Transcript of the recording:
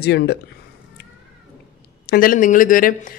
രുചിയുണ്ട്. എന്തായാലും നിങ്ങളിതുവരെ